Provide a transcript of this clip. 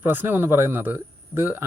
പ്രശ്നമെന്ന് പറയുന്നത് ഇത്.